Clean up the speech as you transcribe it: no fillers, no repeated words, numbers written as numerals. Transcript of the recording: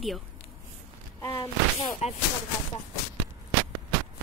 Video. No, episode of Pasta.